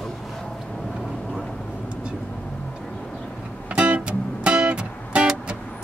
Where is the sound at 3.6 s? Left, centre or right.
Right.